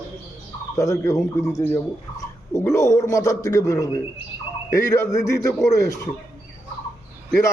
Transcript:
তাদেরকে হুমকি দিতে যাব? ওগুলো ওর মাথার থেকে বেরোবে। এই রাজনীতি তো করে এসছে। এর।